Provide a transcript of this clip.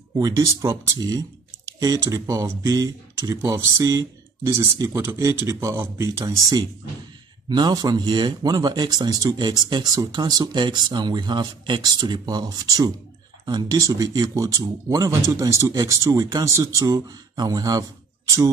With this property, a to the power of b to the power of c, this is equal to a to the power of b times c. Now from here, 1 over x times 2x, x will cancel x, and we have x to the power of 2. And this will be equal to 1 over 2 times 2x, 2 we cancel 2, and we have 2.